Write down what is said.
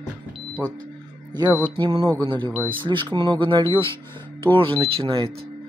Вот я вот немного наливаю. Слишком много нальешь, тоже начинает.